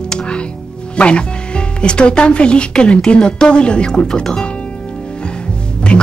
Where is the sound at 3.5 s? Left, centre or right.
Left.